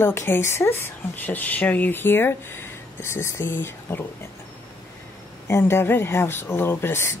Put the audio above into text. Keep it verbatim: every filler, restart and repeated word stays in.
Pillowcases. I'll just show you here. This is the little end of it. It has a little bit of